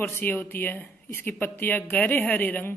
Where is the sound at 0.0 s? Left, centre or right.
Left.